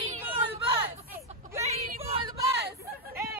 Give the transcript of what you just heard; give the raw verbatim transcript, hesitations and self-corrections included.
For the bus! Waiting for the bus!